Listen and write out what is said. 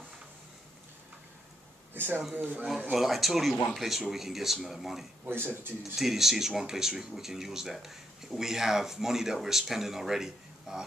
It sounds good. Well, I told you one place where we can get some of that money. Well, you said the TDC. TDC is one place we can use that. We have money that we're spending already.